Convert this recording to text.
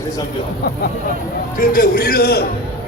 해산병. 그런데 우리는